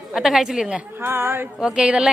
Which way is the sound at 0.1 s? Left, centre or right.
Centre.